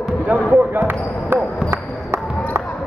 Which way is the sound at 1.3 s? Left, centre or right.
Right.